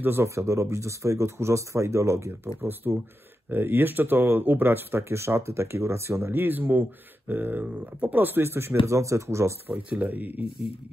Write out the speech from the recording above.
Filozofia dorobić do swojego tchórzostwa ideologię. Po prostu i jeszcze to ubrać w takie szaty takiego racjonalizmu. Po prostu jest to śmierdzące tchórzostwo i tyle. I